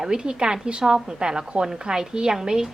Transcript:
วิธีการที่ชอบของแต่ละคนใครที่ยังไม่